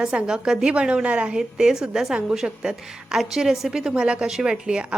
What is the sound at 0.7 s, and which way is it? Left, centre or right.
Speech, right.